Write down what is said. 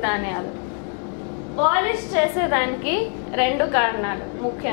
ధాన్యాలు పాలిష్ చేసేదానికి రెండు కారణాలు ముఖ్యంగా.